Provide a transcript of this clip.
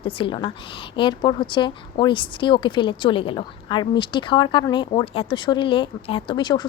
ছিল না। এরপর হচ্ছে ওর স্ত্রী ওকে ফেলে চলে গেল। আর মিষ্টি খাওয়ার কারণে ওর এত শরীরে এত বেশি অসুস্থ।